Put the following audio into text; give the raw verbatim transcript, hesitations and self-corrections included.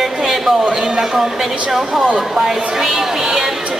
Table in the competition hall by three p m.